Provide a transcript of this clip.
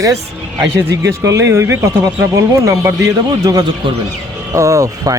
আইসে জিজ্ঞেস করলেই হইবে, কথাবার্তা বলবো, নাম্বার দিয়ে দেবো, যোগাযোগ করবেন। ও ফাইন।